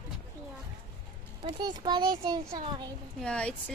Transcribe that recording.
Yeah. But his butt is inside. Yeah, it's